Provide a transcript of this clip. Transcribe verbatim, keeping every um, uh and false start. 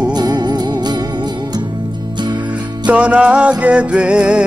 떠나게.